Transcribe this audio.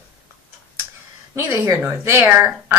Neither here nor there.